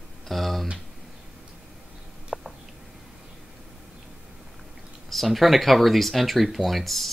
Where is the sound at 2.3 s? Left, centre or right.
Centre.